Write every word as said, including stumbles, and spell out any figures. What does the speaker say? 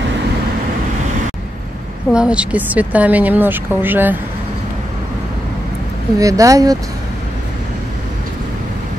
Лавочки с цветами немножко уже увядают.